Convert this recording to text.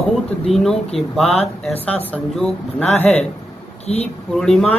बहुत दिनों के बाद ऐसा संजोग बना है कि पूर्णिमा।